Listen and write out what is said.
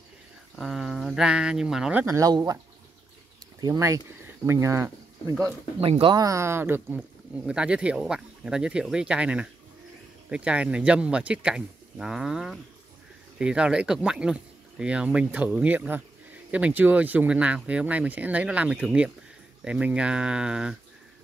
Ra nhưng mà nó rất là lâu các bạn. Thì hôm nay mình có được người ta giới thiệu các bạn, người ta giới thiệu cái chai này nè, cái chai này dâm và chiết cành đó, thì ra rễ cực mạnh luôn. Thì mình thử nghiệm thôi chứ mình chưa dùng lần nào. Thì hôm nay mình sẽ lấy nó làm mình thử nghiệm để mình.